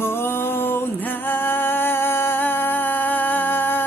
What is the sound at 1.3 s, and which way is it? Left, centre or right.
Music, left.